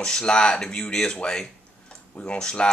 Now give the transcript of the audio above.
Slide the view this way. We're gonna slide.